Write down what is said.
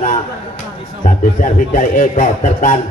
Satu servis dari Eko tertahan.